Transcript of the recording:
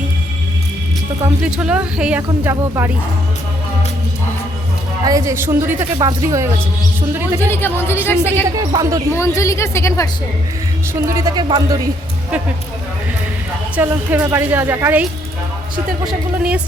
তো কমপ্লিট হলো, এই এখন যাব বাড়ি। আর এই যে সুন্দরী থেকে বাঁদরি হয়ে গেছে, সুন্দরী থেকে মঞ্জুলিকার থেকে বান্দরি, মঞ্জুলিকার সেকেন্ড ভার্সন, সুন্দরী থেকে বান্দরি। চলো এবার বাড়ি যাওয়া যাক। আর এই শীতের পোশাকগুলো নিয়ে।